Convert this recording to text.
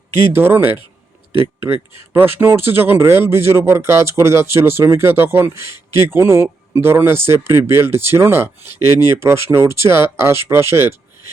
কী ধরনের? ঠিক। প্রশ্ন উঠছে, যখন রেল ব্রিজের উপর কাজ করে যাচ্ছিল শ্রমিকরা, তখন কি কোনো ধরনের সেফটি বেল্ট ছিল না? এ নিয়ে প্রশ্ন উঠছে আশপাশের।